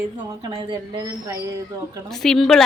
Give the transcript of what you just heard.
ചെയ്ത് നോക്കണം, ഇതെല്ലാവരും ട്രൈ ചെയ്ത് നോക്കണം. സിമ്പിൾ.